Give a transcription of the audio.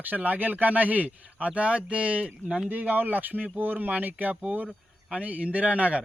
लक्ष लागेल का नाही. आता ते नंदीगाव, लक्ष्मीपूर, माणिक्यापूर आणि इंदिरानगर.